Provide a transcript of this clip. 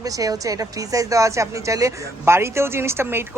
সে হচ্ছে এটা free size দেওয়া আছে, আপনি চাইলে বাড়িতেও জিনিসটা মেড।